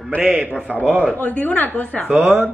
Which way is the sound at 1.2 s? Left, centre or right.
Left.